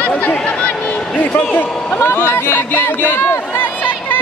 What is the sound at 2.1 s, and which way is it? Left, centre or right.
Speech, left.